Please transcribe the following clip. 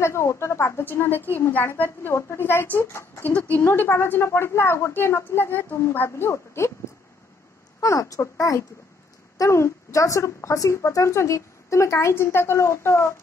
ଯୋଉ ଓଟର ପାଦ ଚିହ୍ନ ଦେଖି ମୁଁ ଜାଣିପାରିଥିଲି ଓଟଟି ଯାଇଛି, କିନ୍ତୁ ତିନୋଟି ପାଦ ଚିହ୍ନ ପଡ଼ିଥିଲା ଆଉ ଗୋଟିଏ ନଥିଲା ଯେହେତୁ ମୁଁ ଭାବିଲି ଓଟଟି କ'ଣ ଛୋଟା ହେଇଥିବ। ତେଣୁ ଜଜ୍ ସେଠୁ ହସିକି ପଚାରୁଛନ୍ତି, ତୁମେ କାହିଁ ଚିନ୍ତା କଲ ଓଟ?